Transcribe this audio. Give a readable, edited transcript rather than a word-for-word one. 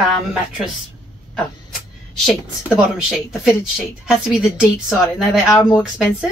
mattress sheets, the bottom sheet, the fitted sheet. Has to be the deep side. Now they are more expensive.